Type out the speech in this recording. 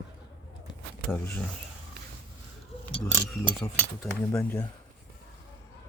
Także dużej filozofii tutaj nie będzie.